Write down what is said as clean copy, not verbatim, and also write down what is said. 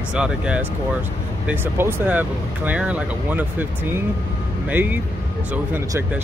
Exotic ass cars. They supposed to have a McLaren, like a 1 of 15 made. So we're gonna check that.